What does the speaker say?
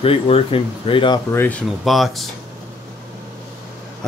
Great working, great operational box.